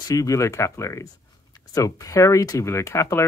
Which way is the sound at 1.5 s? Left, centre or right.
Left.